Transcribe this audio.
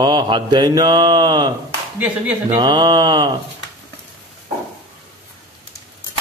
হাত দেয় না। নিয়ে এসো, নিয়ে এসো। না।